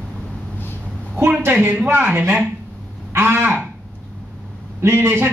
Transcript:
คุณจะเห็นว่าเห็นไหม R relation.